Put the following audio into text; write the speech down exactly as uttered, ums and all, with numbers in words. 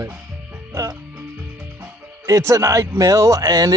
It's an eight mil and